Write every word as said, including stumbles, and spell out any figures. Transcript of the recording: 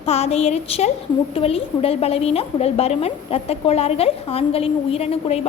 பாத எரிச்சல், மூட்டுவலி, உடல் பலவீனம், உடல் பருமன், இரத்த கோளாறுகள், ஆண்களின் உயிரணு குறைபாடு.